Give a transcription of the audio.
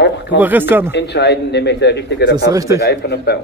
Guck mal, Christian. Entscheidend, nämlich der richtige, der passende Reifen. Und bei